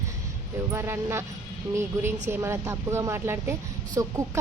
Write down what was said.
ఎవరన్నా మీ గురించి ఏమైనా తప్పుగా మాట్లాడితే సో కుక్క.